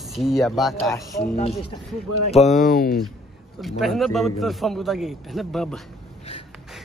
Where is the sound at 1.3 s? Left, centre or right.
Left.